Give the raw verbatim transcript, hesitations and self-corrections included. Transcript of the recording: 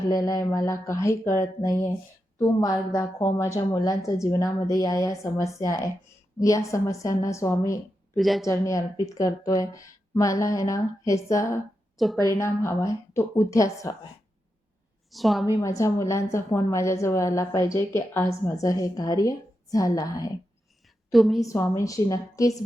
आहे, मला काही कळत नाही आहे, तू मार्ग दाखव. माझ्या मुलांच्या जीवनामध्ये या या समस्या आहे, या समस्यांना स्वामी तुझ्या चरणी अर्पित करतोय. मला आहे ना ह्याचा जो परिणाम हवा आहे तो उद्याच हवा आहे. स्वामी, माझ्या मुलांचा फोन माझ्याजवळ आला पाहिजे की आज माझं हे कार्य झालं आहे. तुम्ही स्वामींशी नक्कीच.